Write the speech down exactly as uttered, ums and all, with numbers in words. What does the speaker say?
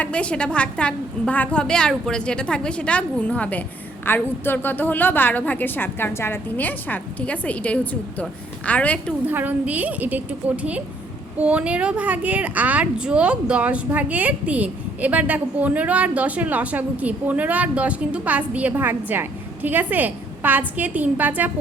থাকবে সেটা ভাগ থাক ভাগ হবে, আর উপরে যেটা থাকবে সেটা গুণ হবে। আর উত্তর কত হলো? বারো ভাগের সাত, কারণ চার আর তিনে সাত, ঠিক আছে? এটাই হচ্ছে উত্তর। আরও একটা উদাহরণ দিই, এটা একটু কঠিন। পনেরো ভাগের আট যোগ দশ ভাগের তিন। এবার দেখো পনেরো আর দশের লসাগু কি? পনেরো আর দশ কিন্তু পাঁচ দিয়ে ভাগ যায়, ঠিক আছে? পাঁচকে তিন পাঁচা।